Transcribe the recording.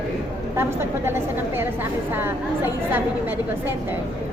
Tapos nagpadala siya ng pera sa akin sa East Avenue Medical Center.